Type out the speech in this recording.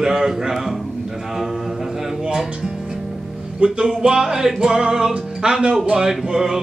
Our ground, and I walked with the wide world and the wide world.